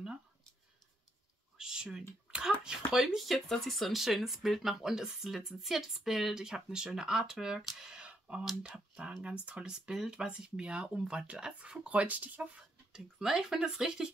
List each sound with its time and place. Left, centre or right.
1.6 s a sound: centre
2.6 s speech: centre
8.5 s speech: centre
9.0 s speech: right
12.9 s speech: centre